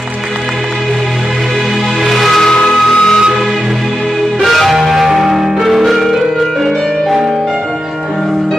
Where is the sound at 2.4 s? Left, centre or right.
Centre.